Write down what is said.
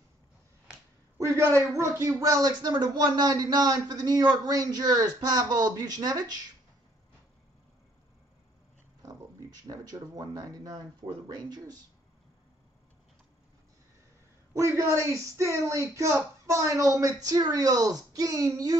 We've got a rookie relics number to 199 for the New York Rangers, Pavel Buchnevich. Pavel Buchnevich out of 199 for the Rangers. We've got a Stanley Cup Final Materials Game